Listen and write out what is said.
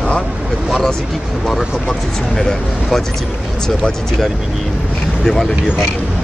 Հա, այդ պարազիտիկ բառակապակցությունները, водитель убийца, водитель армянин եւ այլն եւ այլն։